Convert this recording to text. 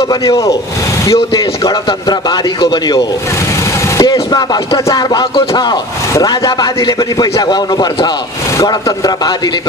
पनि हो, यो देश गणतन्त्रवादीको पनि हो। देशमा भ्रष्टाचार भएको छ, राजावादीले पनि पैसा खुवाउनु पर्छ, गणतन्त्रवादीले।